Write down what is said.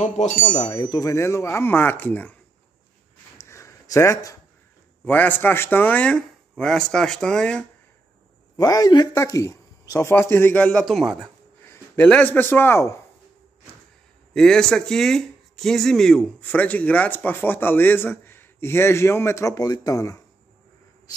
Não posso mandar. Eu tô vendendo a máquina. Certo? Vai as castanhas, vai as castanhas. Vai do jeito que tá aqui. Só faço desligar ele da tomada. Beleza, pessoal? Esse aqui, 15 mil. Frete grátis para Fortaleza e região metropolitana.